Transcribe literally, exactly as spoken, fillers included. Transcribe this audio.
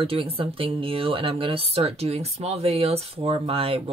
We're doing something new, and I'm gonna start doing small videos for my